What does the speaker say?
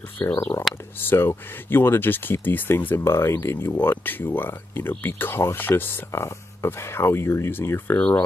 ferro rod. So you want to just keep these things in mind, and you want to be cautious of how you're using your ferro rod.